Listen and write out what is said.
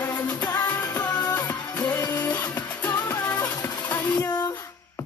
내일 또 봐. 안녕.